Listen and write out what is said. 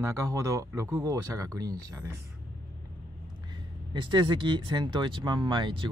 中ほど6号車がグリーン車です。指定席先頭1番前1